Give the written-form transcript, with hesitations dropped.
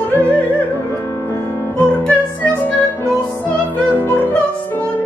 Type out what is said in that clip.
Porque si es que no sabe por las